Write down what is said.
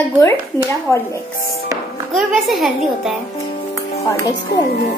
गुड़, मेरा हॉर्लिक्स। गुड़ वैसे हेल्दी होता है, हॉर्लिक्स भी हेल्दी।